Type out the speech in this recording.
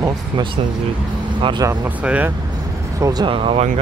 Машина жүреді. Ар жағы Нұрсая, сол жағы Авангард.